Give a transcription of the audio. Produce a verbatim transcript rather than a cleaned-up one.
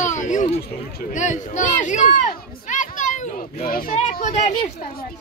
Ne znaju! Ne znaju! Ja sam rekao da je ništa.